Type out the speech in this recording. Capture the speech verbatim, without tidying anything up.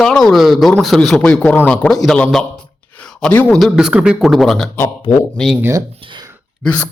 ஒரு கவர்மெண்ட் சர்வீஸில் போய் கொரோனா கூட இதெல்லாம் தான். அதையும் வந்து டிஸ்கிரிப்டிவ் கொண்டு போகிறாங்க. அப்போது நீங்கள் டிஸ்.